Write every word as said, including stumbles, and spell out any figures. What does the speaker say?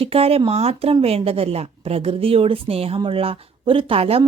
കൃഷിക്കാരെ മാത്രം വേണ്ടതല്ല, പ്രകൃതിയോട് സ്നേഹമുള്ള ഒരു തലമുറ.